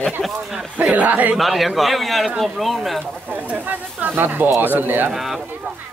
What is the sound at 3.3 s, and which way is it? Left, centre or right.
Speech, right.